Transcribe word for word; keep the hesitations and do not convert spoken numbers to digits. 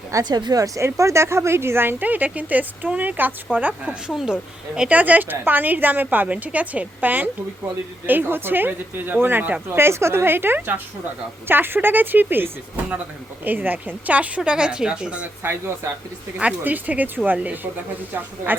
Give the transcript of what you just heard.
আচ্ছা ভিউয়ার্স, এরপর দেখাবো এই ডিজাইনটা। এটা কিন্তু স্টোনের কাজ করা, খুব হ্যাঁ। সুন্দর। এটা জাস্ট পানির দামে পাবেন, ঠিক আছে? প্যান্ট, খুবই কোয়ালিটি। এই হচ্ছে ওড়নাটা। প্রাইস কত ভাই এটার? চারশো টাকা আপু। চারশো টাকায় three piece. ওড়নাটা দেখেন কত। এই যে দেখেন, চারশো টাকায় থ্রি পিস। চারশো টাকা। সাইজও আছে আটত্রিশ থেকে আটত্রিশ থেকে চুয়াল্লিশ। এরপর দেখাচ্ছি চারশো টাকা।